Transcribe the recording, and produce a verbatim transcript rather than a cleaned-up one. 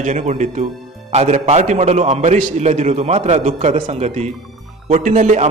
ಆಯೋಜನೆಗೊಂಡಿತ್ತು. ಆದರೆ ಪಾರ್ಟಿ ಮಾಡಲು ಅಂಬರೀಷ್ ಇಲ್ಲದಿರುವುದು ಮಾತ್ರ ದುಃಖದ ಸಂಗತಿ. ಒಟ್ಟಿನಲ್ಲಿ.